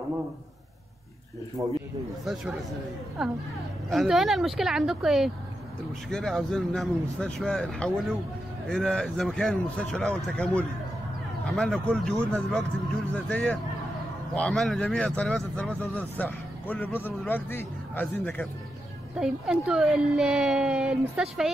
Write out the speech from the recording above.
مش موجود. المستشفى الأسنانية. اهو انتوا هنا المشكلة عندكم إيه؟ المشكلة عاوزين نعمل مستشفى نحوله إلى زي ما كان المستشفى الأول تكاملي. عملنا كل جهودنا دلوقتي بجهود ذاتية، وعملنا جميع طلبات وزارة الصحة، كل اللي بنطلبه دلوقتي عايزين دكاترة. طيب انتوا المستشفى إيه؟